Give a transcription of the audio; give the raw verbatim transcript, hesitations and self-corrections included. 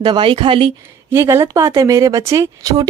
दवाई खा ली। ये गलत बात है मेरे बच्चे। छोटी।